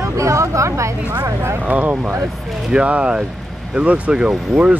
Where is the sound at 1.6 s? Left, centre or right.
Right.